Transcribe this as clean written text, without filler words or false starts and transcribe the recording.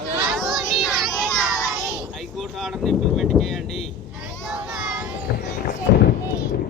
High court ఆర్డర్ని implement చేయండి.